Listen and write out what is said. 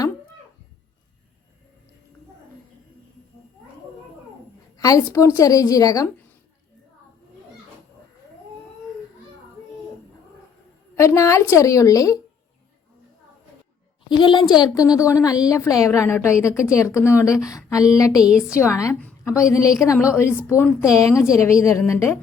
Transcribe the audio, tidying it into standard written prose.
അര സ്പൂൺ ചെറിയ ജീരകം, ഒരു 4 ചെറിയുള്ളി. ഇതെല്ലാം ചേർക്കുന്നത് കൊണ്ട് നല്ല ഫ്ലേവറാണ് കേട്ടോ. ഇതൊക്കെ ചേർക്കുന്നത് കൊണ്ട് നല്ല ടേസ്റ്റുമാണ്. അപ്പോൾ ഇതിലേക്ക് നമ്മൾ ഒരു സ്പൂൺ തേങ്ങ ചിരവി തരുന്നുണ്ട്.